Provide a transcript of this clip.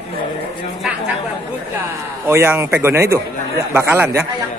Oh, yang pegonan itu? Ya, bakalan ya.